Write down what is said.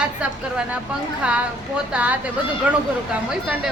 હાથ સાફ કરવાના, પંખા, પોતા, તે બધું ઘણું ઘણું કામ હોય સન્ડે.